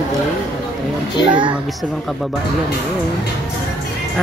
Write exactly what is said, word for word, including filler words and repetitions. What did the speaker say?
At ayan po yung mga gusto ng kababaihan doon.